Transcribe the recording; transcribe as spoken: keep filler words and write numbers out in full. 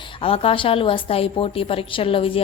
అవకాశాలు వస్తాయి. పోటీ పరీక్షల్లో విజయ.